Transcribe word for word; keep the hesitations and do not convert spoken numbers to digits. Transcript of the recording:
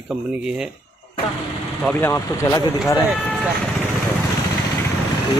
Company की है। तो अभी हम आपको चला के दिखा रहे हैं। तो।